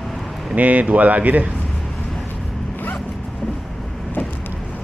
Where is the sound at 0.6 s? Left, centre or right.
Right.